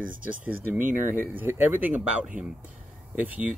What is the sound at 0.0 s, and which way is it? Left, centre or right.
A man's voice, right.